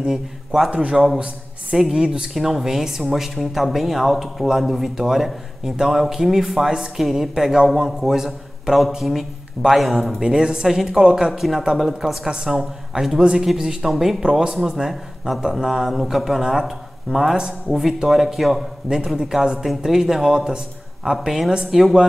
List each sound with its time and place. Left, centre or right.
0.0 s a man's voice: centre
10.2 s a man's voice: centre
13.2 s a man's voice: centre